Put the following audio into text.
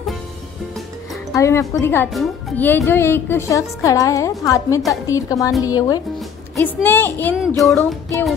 अभी मैं आपको दिखाती हूँ। ये जो एक शख्स खड़ा है हाथ में तीर कमान लिए हुए, इसने इन जोड़ों के।